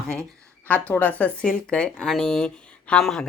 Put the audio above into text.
आहे. हा थोडासा सिल्क आहे आणि हा महाग.